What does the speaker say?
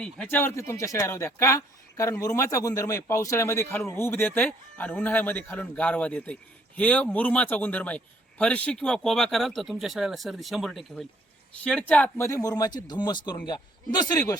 ह्याच्यावरती तुमच्या शेळ्या राहू द्या. का? कारण मुरुमाचा गुणधर्म आहे पावसाळ्यामध्ये खालून ऊब देते आणि उन्हाळ्यामध्ये खालून गारवा देते. हे मुरुमाचा गुणधर्म आहे. फरशी किंवा कोबा कराल तर तुमच्या शेळ्याला सर्दी 100% होईल. शेडच्या आतमध्ये मुरुमाची धुम्मस करून घ्या. दुसरी गोष्ट.